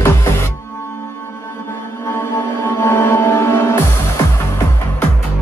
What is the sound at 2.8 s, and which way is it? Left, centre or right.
Music, centre.